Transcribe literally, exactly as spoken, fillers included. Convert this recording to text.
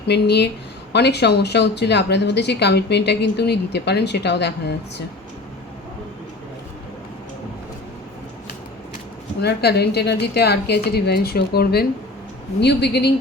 নিয়ে অনেক সমস্যা হচ্ছিলো আপনাদের মধ্যে, সেই কমিটমেন্টটা কিন্তু উনি দিতে পারেন, সেটাও দেখা যাচ্ছে। ওনার কারেন্ট এনার্জিতে আর কি আছে ডিভাইন শো করবেন। New beginning.